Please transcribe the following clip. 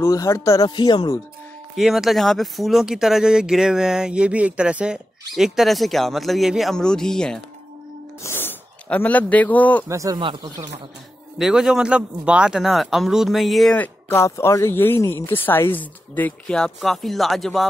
अमरूद हर तरफ ही अमरूद। ये मतलब जहाँ पे फूलों की तरह जो ये गिरे हुए हैं, ये भी एक तरह से क्या मतलब ये भी अमरूद ही हैं। और मतलब देखो, मैं सर मारता हूँ, देखो जो मतलब बात है ना अमरूद में, ये काफी, और यही नहीं इनके साइज देख के आप काफी लाजवाब।